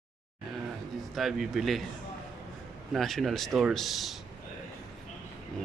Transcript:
Dito tayo bibili. National Stores.